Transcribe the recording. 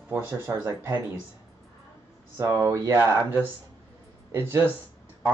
4-star shards like pennies. So yeah, it's just.